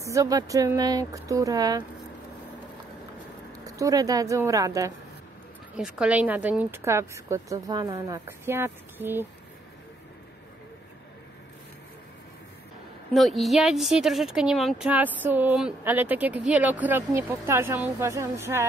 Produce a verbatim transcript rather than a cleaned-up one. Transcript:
Zobaczymy, które, które dadzą radę. Już kolejna doniczka przygotowana na kwiatki. No i ja dzisiaj troszeczkę nie mam czasu, ale tak jak wielokrotnie powtarzam, uważam, że